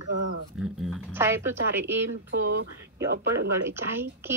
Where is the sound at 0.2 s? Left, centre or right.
Right.